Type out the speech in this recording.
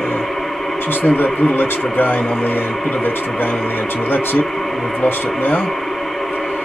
Just need that little extra gain on the end, bit of extra gain on the antenna. That's it, we've lost it now.